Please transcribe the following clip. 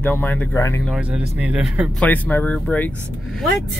Don't mind the grinding noise, I just need to replace my rear brakes. What?